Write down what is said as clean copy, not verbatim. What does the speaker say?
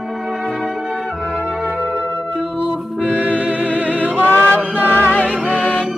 Du fører mig hen.